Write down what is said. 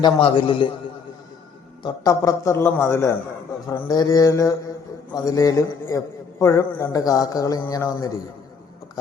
മതിലിൽ തൊട്ടപ്പുറത്തുള്ള മതിലാണ്, ഫ്രണ്ട് ഏരിയയിൽ മതിലേലും എപ്പോഴും രണ്ട് കാക്കകൾ ഇങ്ങനെ വന്നിരിക്കും.